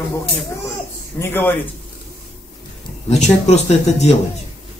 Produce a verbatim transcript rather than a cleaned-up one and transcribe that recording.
Бог не приходит. Не говорит. Начать просто это делать.